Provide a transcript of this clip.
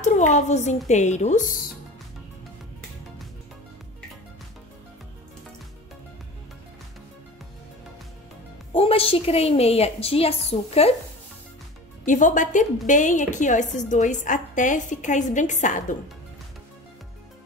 4 ovos inteiros, uma xícara e meia de açúcar e vou bater bem aqui, ó, esses dois até ficar esbranquiçado.